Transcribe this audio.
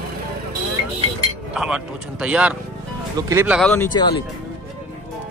हमारा टोचन तैयार। लो क्लिप लगा दो नीचे वाली।